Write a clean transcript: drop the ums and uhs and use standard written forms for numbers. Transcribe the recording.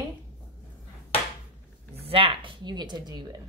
Zach, you get to do